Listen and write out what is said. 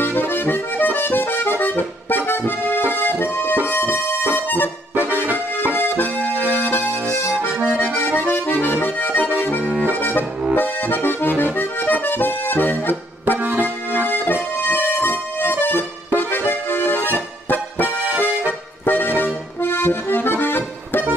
(no speech)